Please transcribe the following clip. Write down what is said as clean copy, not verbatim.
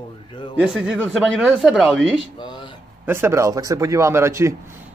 Jestli ti to třeba nikdo nesebral, víš? Ne. Nesebral, tak se podíváme radši.